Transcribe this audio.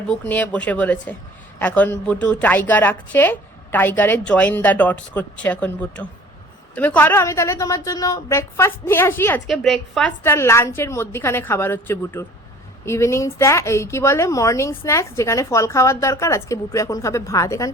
বুক নিয়ে বসে পড়েছে। এখন বুটু টাইগার আঁকছে, টাইগারের join the dots করছে এখন বুটু। তুমি করো, আমি তাহলে তোমার জন্য ব্রেকফাস্ট নিয়ে আসি। আজকে ব্রেকফাস্ট আর লাঞ্চের মধ্যিখানে খাবার হচ্ছে বুটুর। ইভিনিং স্ন্যাক, এই কি বলে মর্নিং স্ন্যাক্স, যেখানে ফল খাওয়ার দরকার। আজকে বুটু এখন খাবে ভাত। এখান।